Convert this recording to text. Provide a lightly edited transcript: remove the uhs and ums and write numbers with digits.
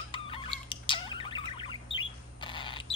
(no speech)